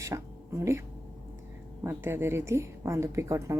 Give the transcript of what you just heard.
ನೋಡಿ, ಮತ್ತು ಅದೇ ರೀತಿ ಒಂದು ಪಿಕಾಟ್ನ.